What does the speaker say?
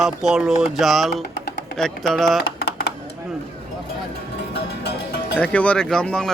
পলো, জাল, একতারা, একেবারে গ্রাম বাংলা।